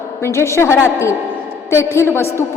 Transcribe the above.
म्हणजे शहरातील, तेथील वस्तू.